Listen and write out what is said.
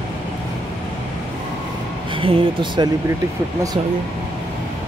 ये तो celebrity fitness आ गया।